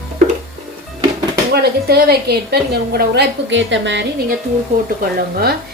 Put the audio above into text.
உங்களுக்கு தேவைக்கேற்ப நீங்கள் உங்களோட உரைப்புக்கு ஏற்ற மாதிரி நீங்கள் தூள் போட்டுக்கொள்ளுங்க.